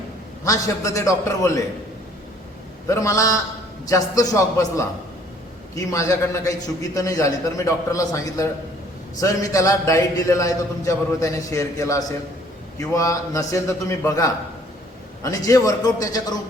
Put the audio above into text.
हा शब्द ते डॉक्टर बोलले. तर मला जास्त शॉक बसला की माझ्याकडनं काही चुकी तर नाही झाली. तर मी डॉक्टरला सांगितलं, सर, मी त्याला डाईट दिलेला आहे, तो तुमच्याबरोबर त्याने शेअर केला असेल किंवा नसेल तर तुम्ही बघा आणि जे वर्कआउट त्याच्याकडून.